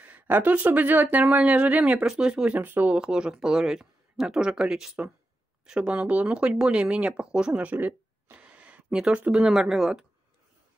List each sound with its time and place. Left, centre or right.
0.0 s speech: right
3.0 s speech: centre